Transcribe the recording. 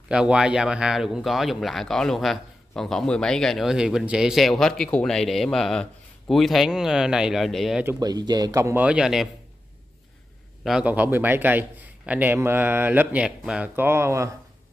Kawai, Yamaha rồi cũng có, dùng lại có luôn ha. Còn khoảng mười mấy cây nữa thì Vinh sẽ sale hết cái khu này để mà cuối tháng này là để chuẩn bị về công mới cho anh em. Đó, còn khoảng mười mấy cây. Anh em lớp nhạc mà có.